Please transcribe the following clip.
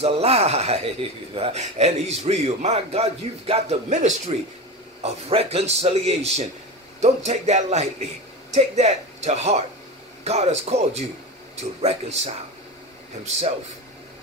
Alive and he's real. My God, you've got the ministry of reconciliation. Don't take that lightly. Take that to heart. God has called you to reconcile himself.